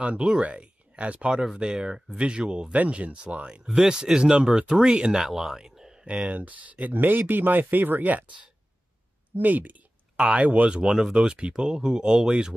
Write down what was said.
On Blu-ray as part of their Visual Vengeance line. This is number 3 in that line, and it may be my favorite yet. Maybe. I was one of those people who always